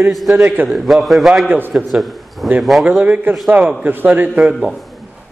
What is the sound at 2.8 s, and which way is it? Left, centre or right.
A man's voice, centre.